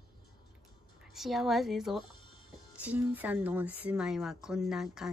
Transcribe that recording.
幸せそう。ジンさんのお住まいはこんな感